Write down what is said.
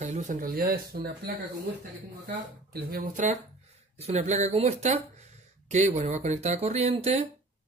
De luz en realidad es una placa como esta que tengo acá, que les voy a mostrar. Es una placa como esta, que bueno, va conectada a corriente.